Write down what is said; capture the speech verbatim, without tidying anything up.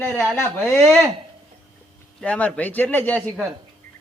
રે આલા ભાઈ, લે અમાર ભાઈ છે એટલે જ્યાં શિખર.